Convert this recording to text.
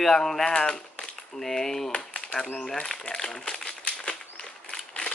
องนะครับนี่แป๊บนึงนะแกะก่อน